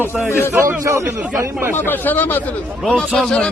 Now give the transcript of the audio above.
Rol çaldınız Sayın Ama başaramadınız. Rol çalmayın.